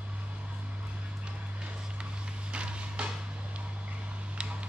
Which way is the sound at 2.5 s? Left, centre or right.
Right.